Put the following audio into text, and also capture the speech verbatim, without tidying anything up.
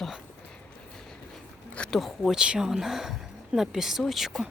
Хто хоче, он на пісочку.